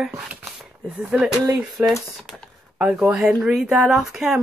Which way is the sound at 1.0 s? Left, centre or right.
Centre.